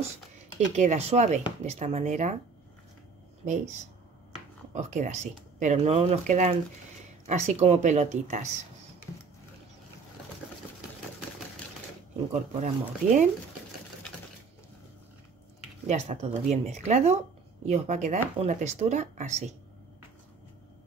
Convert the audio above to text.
Y queda suave de esta manera, ¿veis? Os queda así, pero no nos quedan así como pelotitas. Incorporamos bien. Ya está todo bien mezclado y os va a quedar una textura así.